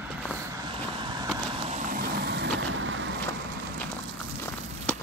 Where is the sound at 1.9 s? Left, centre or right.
Right.